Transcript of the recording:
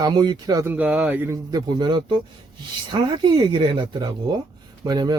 나무위키라든가 이런 데 보면은 또 이상하게 얘기를 해놨더라고. 뭐냐면.